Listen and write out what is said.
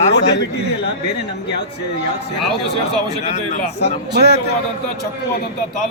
ಬಿಟ್ಟಿದೆಯಲ್ಲ, ಬೇರೆ ನಮ್ಗೆ ಯಾವ್ದು ಯಾವುದು ಸೇರಿಸೋ ಅವಶ್ಯಕತೆ ಇಲ್ಲ. ಚಿಕ್ಕವಾದಂತ ಚೊಕ್ಕವಾದಂತ.